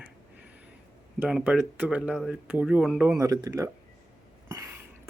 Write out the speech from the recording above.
ഇതാണ് പഴുത്ത് വല്ലാതെ പുഴു ഉണ്ടോ എന്നറിയത്തില്ല.